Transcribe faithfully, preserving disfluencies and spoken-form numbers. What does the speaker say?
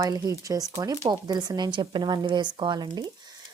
Oil heat చేసుకొని పోపు దినుసులు నేను చెప్పినవన్నీ వేసుకోవాలండి.